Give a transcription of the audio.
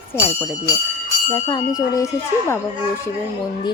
Share করে দিও। দেখো আমি চলে এসেছি বাবা বুড়ো শিবের মন্দির।